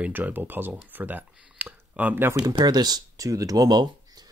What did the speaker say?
Enjoyable puzzle for that. Now, if we compare this to the Duomo,